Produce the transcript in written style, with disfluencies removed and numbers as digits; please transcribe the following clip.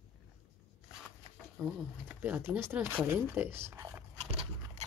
Oh, pegatinas transparentes.